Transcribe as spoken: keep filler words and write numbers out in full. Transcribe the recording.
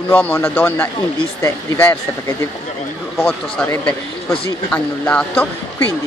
Un uomo e una donna in liste diverse, perché il voto sarebbe così annullato. Quindi